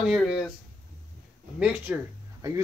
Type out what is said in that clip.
Here is a mixture. I use.